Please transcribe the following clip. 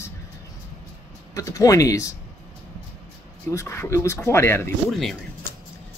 But the point is, it was quite out of the ordinary.